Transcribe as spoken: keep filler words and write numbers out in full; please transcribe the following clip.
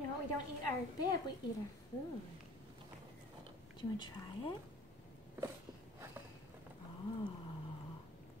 You know, we don't eat our bib, we eat our food. Do you want to try it? Oh.